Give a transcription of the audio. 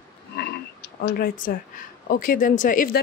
All right, sir. Okay then, sir. If that